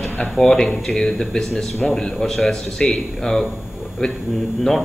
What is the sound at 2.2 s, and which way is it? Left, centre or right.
Speech, centre.